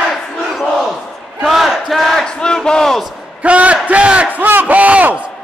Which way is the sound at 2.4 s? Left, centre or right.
Centre.